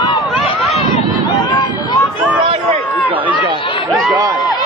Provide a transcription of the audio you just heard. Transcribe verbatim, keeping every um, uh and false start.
He's gone, he's gone, he's gone.